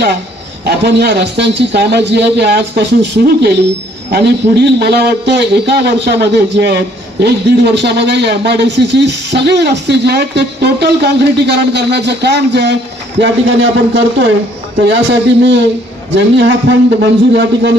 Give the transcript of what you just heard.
आपण या रस्त्यांची कामं जी आहेत ती आजपासून सुरू केली आणि पुढील मला वाटतं एका वर्षामध्ये जे आहेत, 1-1.5 वर्षामध्ये या MIDCची सगळे रस्ते जे आहेत ते टोटल कॉन्क्रिटीकरण करण्याचं काम जे आहे या ठिकाणी आपण करतोय. तर यासाठी मी ज्यांनी हा फंड मंजूर या ठिकाणी.